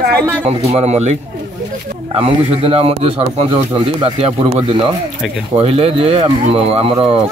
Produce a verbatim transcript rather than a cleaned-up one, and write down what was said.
କୁମାର ମଲ୍ଲିକ। ଆମକୁ ସେଦିନ ଆମର ଯିଏ ସରପଞ୍ଚ ଅଛନ୍ତି, ବାତ୍ୟା ପୂର୍ବ ଦିନ କହିଲେ ଯେ ଆମର।